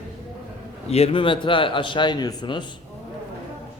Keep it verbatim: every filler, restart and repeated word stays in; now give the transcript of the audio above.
yirmi metre aşağı iniyorsunuz.